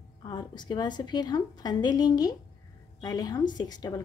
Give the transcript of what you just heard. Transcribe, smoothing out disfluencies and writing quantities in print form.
और उसके बाद से फिर हम फंदे लेंगे। पहले हम 6 डबल।